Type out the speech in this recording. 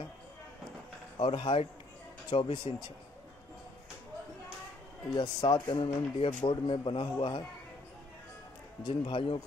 और height 24 inch है। यह 7 mm MDF board में बना हुआ है। जिन भाइयों को।